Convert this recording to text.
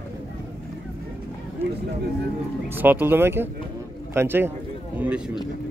Sotildimi aka? Qanchaga? 15 million.